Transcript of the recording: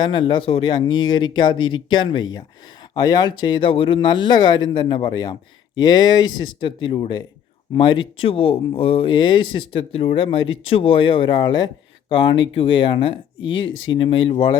അല്ല, സോറി, അംഗീകരിക്കാതിരിക്കാൻ വയ്യ. അയാൾ ചെയ്ത ഒരു നല്ല കാര്യം തന്നെ പറയാം. AI സിസ്റ്റത്തിലൂടെ മരിച്ചുപോയ ഒരാളെ കാണിക്കുകയാണ് ഈ സിനിമയിൽ. വളരെ.